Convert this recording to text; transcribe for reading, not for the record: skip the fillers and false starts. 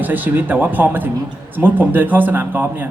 ใช้ชีวิต แต่ว่าพอมาถึงสมมติผมเดินเข้าสนามกอล์ฟเนี่ย